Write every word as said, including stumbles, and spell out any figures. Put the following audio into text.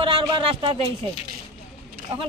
আরবার রাস্তা দিয়েছে। এখন।